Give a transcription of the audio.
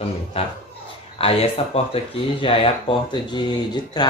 Também, tá? Aí essa porta aqui já é a porta de trás.